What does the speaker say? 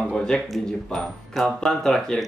Gojek di Jepang. Kapan terakhir